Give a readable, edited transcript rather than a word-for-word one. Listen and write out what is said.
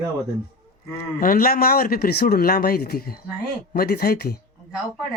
गावात आहे. आणि लांब आवर पिपरी सोडून लांब आहे ती. नाही. मध्येच आहे ती. गाव पड.